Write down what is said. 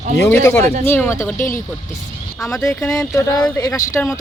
নিয়মিত করেন? নিয়মিত ডেলি করতেছি। আমাদের এখানে টোটাল 81টার মতো।